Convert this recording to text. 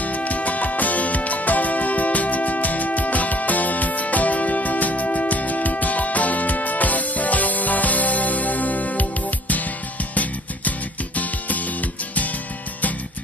(no speech)